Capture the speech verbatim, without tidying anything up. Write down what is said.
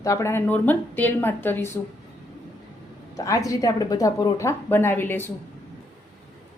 તો આપણે આને નોર્મલ તેલમાં જ તરીશું. તો આ જ રીતે આપણે બધા પરોઠા બનાવી લેશું.